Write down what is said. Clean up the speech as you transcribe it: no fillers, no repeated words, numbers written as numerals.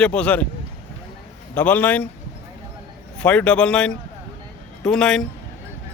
చెప్పు ఒకసారి. 9959929.